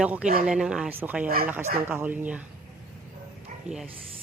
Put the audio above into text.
Ako kilala ng aso kaya ang lakas ng kahol niya. Yes.